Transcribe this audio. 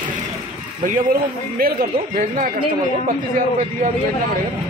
भैया बोलो मेल कर दो, भेजना है कस्टमर को। 32,000 रुपये दिया तो भेजना पड़ेगा ना।